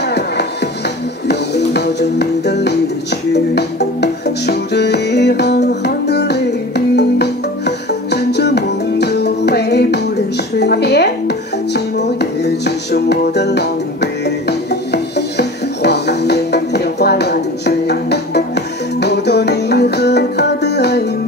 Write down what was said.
拥抱着你的离去，数着一行行的泪滴，枕着梦的回忆不忍睡，寂寞也只剩我的狼狈。谎言天花乱坠，目睹你和他的暧昧。